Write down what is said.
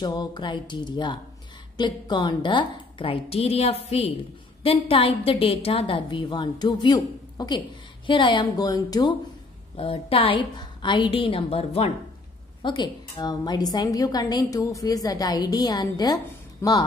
Show criteria. Click on the criteria field. Then type the data that we want to view. Okay, here I am going to type ID number 1. Okay, my design view contains two fields, that ID and mark.